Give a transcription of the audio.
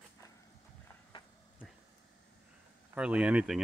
Hardly anything